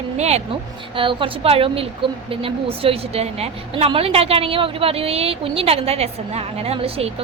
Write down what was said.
തന്നെയായിരുന്നു. കുറച്ച് പഴവും മിൽക്കും പിന്നെ ബൂസ്റ്റ് ഒഴിച്ചിട്ട് തന്നെ. അപ്പം നമ്മളുണ്ടാക്കുകയാണെങ്കിൽ അവർ പറയും ഈ കുഞ്ഞുണ്ടാക്കുന്ന രസം. അങ്ങനെ നമ്മൾ ഷേക്ക്.